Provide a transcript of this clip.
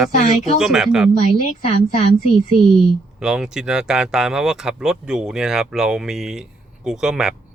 ซ้ายเข้าสู่ถนนหมายเลข 3344 ลองจินตนาการตามครับว่าขับรถอยู่เนี่ยครับเรามี Google Map